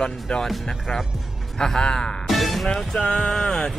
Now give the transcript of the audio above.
ลอนดอนนะครับ ฮ่าฮ่าถึงแล้วจ้า